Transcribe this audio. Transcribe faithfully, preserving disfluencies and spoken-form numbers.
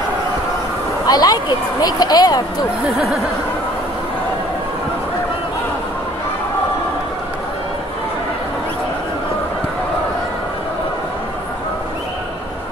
I like it. Make air too.